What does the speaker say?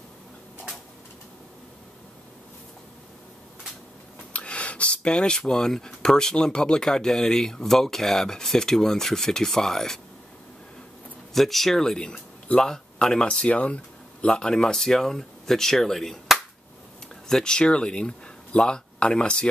Spanish 1, Personal and Public Identity, Vocab 51 through 55. The cheerleading, la animación, la animación, the cheerleading. The cheerleading, la animación.